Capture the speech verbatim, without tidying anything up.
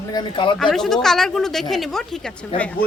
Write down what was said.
আপনাকে আমি কালার আমরা শুধু কালারগুলো দেখে নেব, ঠিক আছে ভাইয়া।